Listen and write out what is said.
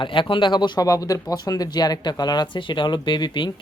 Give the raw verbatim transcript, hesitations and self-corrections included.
আর এখন দেখাবো সব আপুদের পছন্দের যে আরেকটা কালার আছে, সেটা হলো বেবি পিঙ্ক।